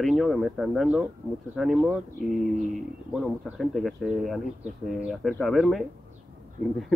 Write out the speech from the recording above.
Cariño que me están dando, muchos ánimos y bueno, mucha gente que se acerca a verme y